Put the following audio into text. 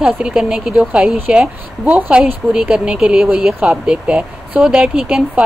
हासिल करने की जो ख्वाहिश है, वो ख्वाहिश पूरी करने के लिए वो ये ख्वाब देखता है। So that he can